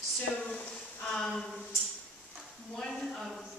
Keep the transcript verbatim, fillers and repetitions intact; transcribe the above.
So, um, one of